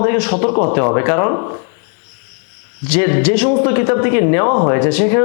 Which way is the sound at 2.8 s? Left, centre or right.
Left.